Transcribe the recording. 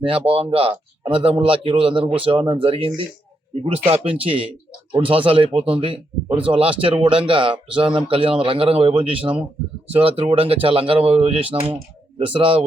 స్నేహభావంగా అన్నదమ్ముల్లాకి ఈరోజు అందరం కూడా సేవానం జరిగింది. ఈ గుడి స్థాపించి 2 సంవత్సరాలు అయిపోతుంది. లాస్ట్ ఇయర్ కూడా ప్రశాంతం కళ్యాణం రంగరంగ వైభవం చేసినాము. శివరాత్రి కూడా చాలా అంగరంగ వైభవం చేసినాము. దసరా.